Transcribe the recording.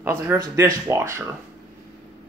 Also, here's the dishwasher.